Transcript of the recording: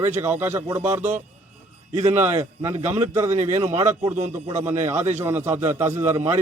ಪ್ರವೇಶಕ್ಕೆ ಅವಕಾಶ ಕೊಡಬಾರ್ದು, ಇದನ್ನು ನನ್ನ ಗಮನಕ್ಕೆ ತರದೆ ನೀವೇನು ಮಾಡಕ್ಕೂಡ್ದು ಅಂತ ಕೂಡ ಮೊನ್ನೆ ಆದೇಶವನ್ನು ತಹಸೀಲ್ದಾರ್ ಮಾಡಿ.